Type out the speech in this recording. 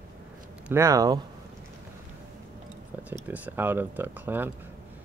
Now, if I take this out of the clamp,